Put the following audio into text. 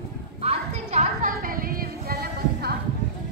आज से 4 साल पहले ये विद्यालय बंद था।